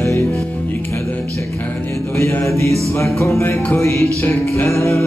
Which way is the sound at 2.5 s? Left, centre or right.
Left.